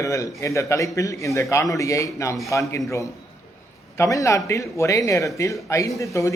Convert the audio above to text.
தேர்தல் என்ற தலைப்பில் இந்த காணொலியை நாம் காண்கின்றோம். தமிழ்நாட்டில் ஒரே நேரத்தில் 5 தொகுதி.